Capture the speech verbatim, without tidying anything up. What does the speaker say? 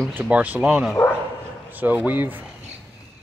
To Barcelona. So we've